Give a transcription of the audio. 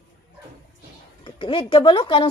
Lid, kabalo ka nung.